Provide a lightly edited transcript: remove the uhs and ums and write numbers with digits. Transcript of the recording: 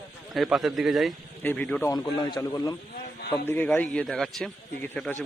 এই পাশের দিকে যাই, এই ভিডিওটা অন করলাম, এই চালু করলাম, সব দিকে গাই গিয়ে দেখাচ্ছি কী কী সেট আছে।